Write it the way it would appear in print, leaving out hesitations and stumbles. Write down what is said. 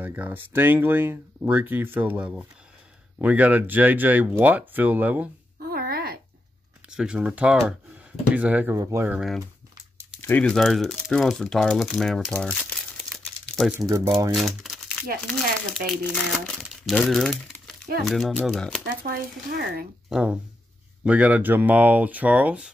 That guy. Stingley, rookie field level. We got a J.J. Watt field level. All right. He's fixing to retire. He's a heck of a player, man. He deserves it. If he wants to retire, let the man retire. Play some good ball, you know. Yeah, he has a baby now. Does he really? Yeah. I did not know that. That's why he's retiring. Oh. We got a Jamaal Charles.